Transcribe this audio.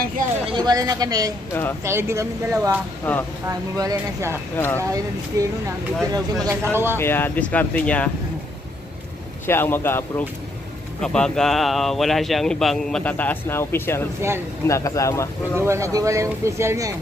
Siya, naghiwalay na kami. Sa ID kami dalawa. Hiwalay na siya. Kaya na destino na. Hindi raw siya mag-asawa. Kaya diskarte niya, siya ang mag-a-approve kapag wala siyang ibang matataas na official na kasama. Naghiwalay yung official niya eh.